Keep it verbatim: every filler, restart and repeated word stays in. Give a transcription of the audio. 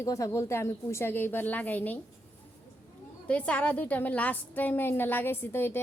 কথা বলতে আমি পুঁই শাক এইবার লাগাই নাই। তো এই চারা দুইটা আমি লাস্ট টাইমে লাগাইছি, তো এটা।